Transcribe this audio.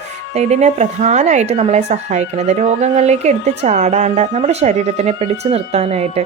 ഇതിന് പ്രധാനമായിട്ട് നമ്മളെ സഹായിക്കുന്നത് രോഗങ്ങളിലേക്ക് എടുത്ത് ചാടാണ്ട് നമ്മുടെ ശരീരത്തിനെ പിടിച്ചു നിർത്താനായിട്ട്.